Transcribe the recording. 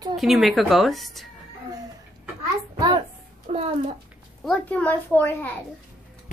Can you make a ghost? Mom, look at my forehead.